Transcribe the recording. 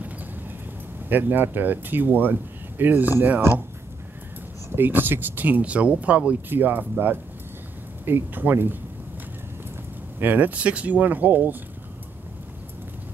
Heading out to T1. It is now 8:16, so we'll probably tee off about 8:20. And it's 61 holes.